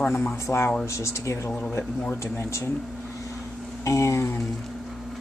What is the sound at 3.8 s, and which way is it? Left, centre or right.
Speech, left.